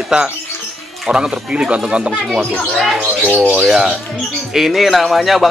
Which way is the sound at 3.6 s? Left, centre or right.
Centre.